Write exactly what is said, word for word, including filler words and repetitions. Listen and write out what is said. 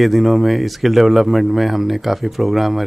के दिनों में स्किल डेवलपमेंट में हमने काफ़ी प्रोग्राम।